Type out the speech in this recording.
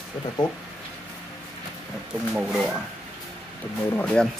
Rất là tốt. Tông màu đỏ, tông màu đỏ đen.